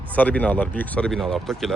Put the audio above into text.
Sarı binalar, büyük sarı binalar, TOKİ'ler.